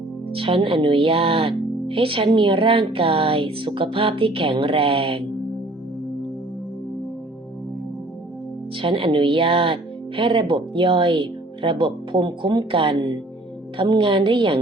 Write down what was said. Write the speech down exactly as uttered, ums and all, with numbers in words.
ฉันอนุญาตให้ฉันมีร่างกายสุขภาพที่แข็งแรง ฉันอนุญาตให้ระบบย่อยระบบภูมิคุ้มกันทำงานได้อย่าง